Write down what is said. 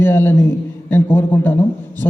చేయాలని నేను కోరుకుంటాను. సో.